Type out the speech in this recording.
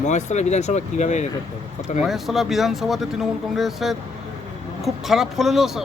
মহেশতলা বিধানসভা কীভাবে রেকর্ড করবে, কতটা? মহেশতলা বিধানসভাতে তৃণমূল কংগ্রেসের খুব খারাপ ফল হলেও।